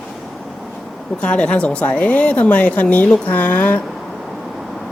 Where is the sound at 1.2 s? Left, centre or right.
Centre.